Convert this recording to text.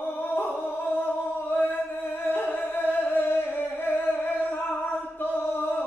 En el alto.